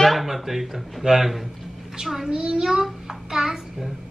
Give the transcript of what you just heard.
Dale, Mateito. Dale. Chonino gas.